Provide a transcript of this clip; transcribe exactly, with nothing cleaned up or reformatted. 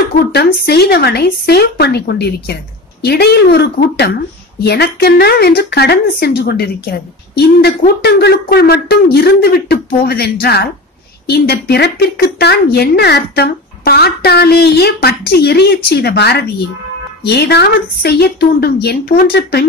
கூட்டம் செய்தவனை சேவ் பண்ணி கொண்டிருக்கிறது. இடையில் ஒரு கூட்டம் எனக்கென்ன என்று கடந்து சென்று கொண்டிருக்கிறது. இந்த கூட்டங்களுக்குள் மட்டும் இருந்துவிட்டு போவதென்றால் இந்த பிறப்பிற்குத்தான் என்ன அர்த்தம்? பாட்டாலேயே பற்றி எரியச் செய்த பாரதியை ஏதாவது செய்ய தூண்டும் என் போன்ற பெண்.